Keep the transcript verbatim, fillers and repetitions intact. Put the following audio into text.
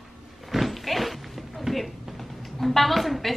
Ok, ok. Vamos a empezar.